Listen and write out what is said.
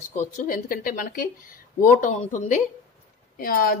చేసుకోవచ్చు, ఎందుకంటే మనకి ఓట ఉంటుంది.